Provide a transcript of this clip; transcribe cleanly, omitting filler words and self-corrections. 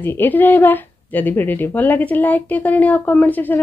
ଆଜି ଏଇଠି ରହିବା। ଯଦି ଭିଡ଼ିଓଟି ଭଲ ଲାଗିଛି, ଲାଇକ୍ ଟିକେ କରିନିଅ ଆଉ କମେଣ୍ଟ ସେକ୍ସନରେ।